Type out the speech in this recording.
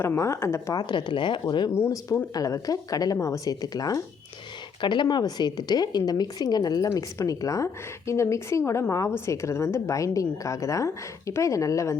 அப்புறமா அந்த பாத்திரத்தில் ஒரு 3 ஸ்பூன் அளவுக்கு கடலை மாவு சேர்த்துக்கலாம். கடலை மாவு சேர்த்துட்டு இந்த மிக்சிங்கை நல்லா மிக்ஸ் பண்ணிக்கலாம். இந்த மிக்சிங்கோட மாவு சேர்க்குறது வந்து பைண்டிங்க்காக தான். இப்போ இதை நல்லா வந்து